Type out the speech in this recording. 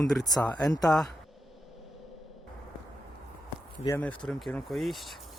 Mundrca Enta. Wiemy, w którym kierunku iść.